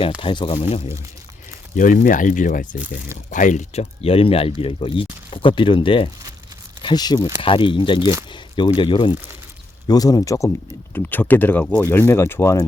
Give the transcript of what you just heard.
다이소 가면요, 여기 열매 알비료가 있어요. 이게 과일 있죠? 열매 알비료. 이거 이 복합 비료인데 칼슘, 가리, 인자 이게 요거 이제 요런 요소는 조금 좀 적게 들어가고 열매가 좋아하는.